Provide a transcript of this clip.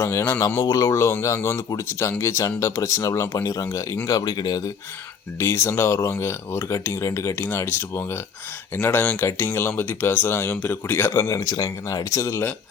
ஏன்னா நம்ம ஊரில் உள்ளவங்க அங்கே வந்து குடிச்சிட்டு அங்கேயே சண்டை பிரச்சனை அப்படிலாம் பண்ணிடுறாங்க. இங்கே அப்படி கிடையாது. டீசெண்டாக வருவாங்க. ஒரு கட்டிங் ரெண்டு கட்டிங் தான் அடிச்சுட்டு போவாங்க. என்னடா இவன் கட்டிங்கெல்லாம் பற்றி பேசுகிறான், இவன் பெரிய குடிகாரன்னு நினச்சிறாங்க. நான் அடித்ததில்லை.